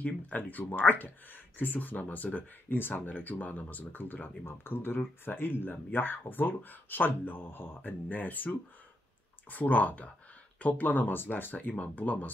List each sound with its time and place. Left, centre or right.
0.0 s speech: left